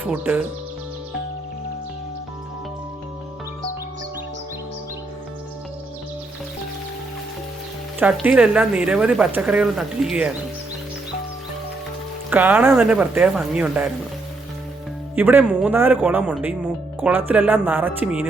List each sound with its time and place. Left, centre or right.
0.0 s speech: centre
7.9 s speech: centre
12.3 s speech: centre
15.1 s speech: centre